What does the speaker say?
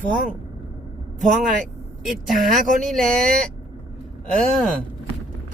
ฟ้อง ฟ้องอะไร อิจฉาเขานี่แหละ เออ